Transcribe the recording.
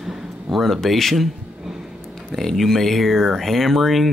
renovation. And you may hear hammering,